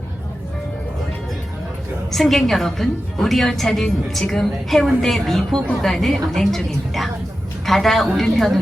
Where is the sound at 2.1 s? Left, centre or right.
Centre.